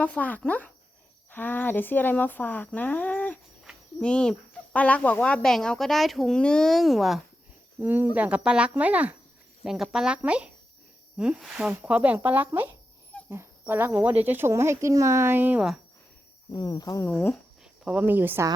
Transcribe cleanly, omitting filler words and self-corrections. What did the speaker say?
มาฝากเนาะ ค่ะเดี๋ยวซื้ออะไรมาฝากนะ นี่ป้ารักบอกว่าแบ่งเอาก็ได้ถุงนึงว่ะ แบ่งกับป้ารักไหมล่ะ แบ่งกับป้ารักไหม หืมขอแบ่งป้ารักไหม ป้ารักบอกว่าเดี๋ยวจะส่งมาให้กินไหมว่ะ ของหนู เพราะว่ามีอยู่สาม